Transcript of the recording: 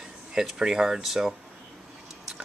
Hits pretty hard, so.